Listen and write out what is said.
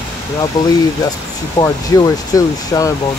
And I believe that's she part Jewish too, Sheinbaum.